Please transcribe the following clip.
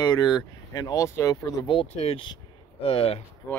Motor, and also for the voltage for